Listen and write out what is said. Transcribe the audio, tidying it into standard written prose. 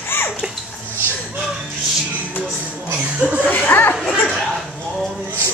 She was the one that I wanted.